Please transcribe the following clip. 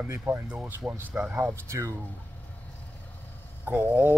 Nipa and those ones that have to go all